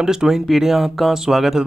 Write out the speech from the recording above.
Student पीढ़ी आपका स्वागत है।